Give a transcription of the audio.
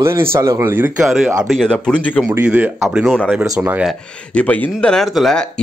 உதயநிதி ஸ்டாலின் அவர்கள் இருக்காரு அப்படிங்கிறத புரிஞ்சிக்க முடியுது அப்படின்னு நிறைய பேர் சொன்னாங்க. இப்போ இந்த நேரத்தில்